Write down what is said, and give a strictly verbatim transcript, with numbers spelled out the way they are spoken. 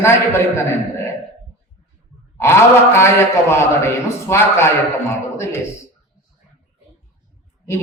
ಚೆನ್ನಾಗಿ ಬರೀತಾನೆ ಅಂದ್ರೆ, ಆವ ಕಾಯಕವಾದಡೇನು ಸ್ವಕಾಯಕ ಮಾಡುವುದು ಲೇಸು. ನೀನು.